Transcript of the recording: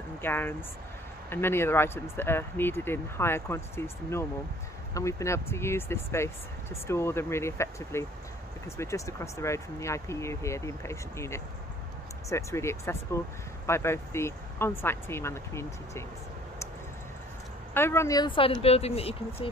And gowns and many other items that are needed in higher quantities than normal. And we've been able to use this space to store them really effectively because we're just across the road from the IPU here, the inpatient unit. So it's really accessible by both the on-site team and the community teams. Over on the other side of the building that you can see